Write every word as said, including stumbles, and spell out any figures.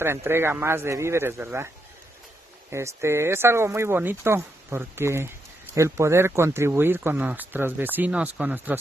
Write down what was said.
Otra entrega más de víveres, ¿verdad? Este es algo muy bonito porque el poder contribuir con nuestros vecinos, con nuestros